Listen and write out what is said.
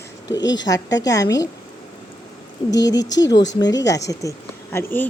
তো এই সারটাকে আমি দিয়ে দিচ্ছি রোজমেরি গাছেতে। আর এই